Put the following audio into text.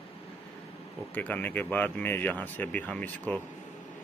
Okay करने के बाद में यहाँ से अभी हम इसको।